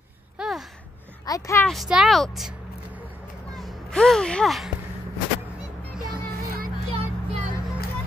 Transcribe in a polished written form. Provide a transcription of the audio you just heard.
I passed out. Oh, yeah.